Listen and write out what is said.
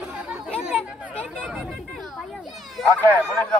Okey, boleh sudah.